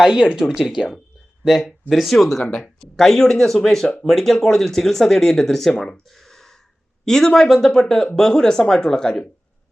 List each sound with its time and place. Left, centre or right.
0.0 s speech: centre
0.4 s speech: centre
1.9 s speech: centre
2.4 s speech: centre